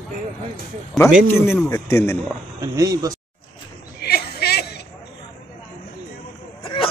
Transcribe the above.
3 दिन भयो। 3 दिन भयो। अनि यहीँ बस।